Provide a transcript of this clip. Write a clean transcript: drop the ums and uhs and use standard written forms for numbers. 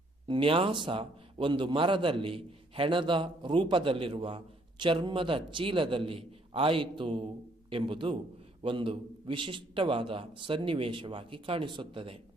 ನ್ಯಾಸ ಒಂದು ಮರದಲ್ಲಿ ಹೆಣದ ರೂಪದಲ್ಲಿರುವ ಚರ್ಮದ ಚೀಲದಲ್ಲಿ ಆಯಿತು ಎಂಬುದು ಒಂದು ವಿಶಿಷ್ಟವಾದ ಸನ್ನಿವೇಶವಾಗಿ ಕಾಣಿಸುತ್ತದೆ.